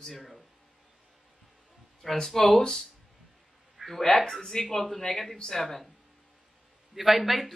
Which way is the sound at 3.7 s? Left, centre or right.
Centre.